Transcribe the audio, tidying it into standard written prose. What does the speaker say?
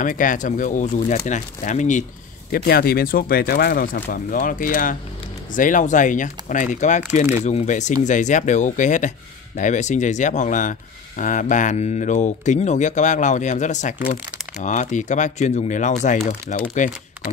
80k cho một cái ô dù nhật như này, 80.000. Tiếp theo thì bên shop về cho các bác dòng sản phẩm đó là cái giấy lau giày nhá. Con này thì các bác chuyên để dùng vệ sinh giày dép đều ok hết này. Đấy, vệ sinh giày dép hoặc là bàn đồ kính đồ kia các bác lau cho em rất là sạch luôn. Đó thì các bác chuyên dùng để lau giày rồi là ok. Còn